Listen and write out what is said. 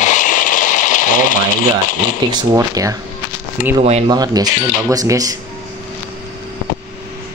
Oh my god, mythic sword ya. Ini lumayan banget guys, ini bagus guys.